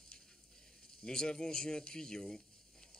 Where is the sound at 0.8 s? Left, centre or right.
Left.